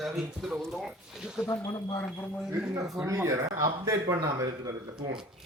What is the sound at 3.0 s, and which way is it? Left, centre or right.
Speech, right.